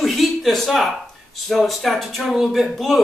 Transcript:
You heat this up so it starts to turn a little bit blue.